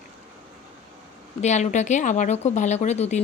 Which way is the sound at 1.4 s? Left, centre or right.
Left.